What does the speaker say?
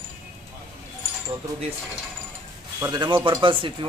So through this, for the demo purpose, if you